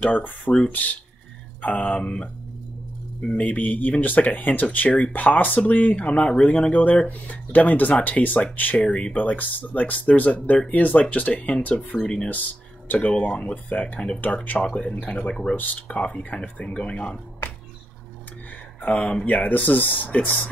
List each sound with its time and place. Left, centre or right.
0.0 s speech: left
3.3 s speech: left
6.4 s speech: centre
6.7 s speech: left
8.8 s speech: left
9.1 s speech: left
13.0 s speech: left
13.7 s speech: left
13.9 s speech: centre
14.2 s speech: left
14.6 s speech: left
18.9 s speech: left